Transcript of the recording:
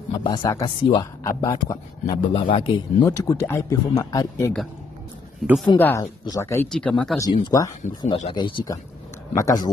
Mabasa akasiyiwa abatwa nababa vake, noti kuti aipefoma ari ega. Ndofunga zvakaitika makazvinzwa, ndofunga zvakaitika makazviona.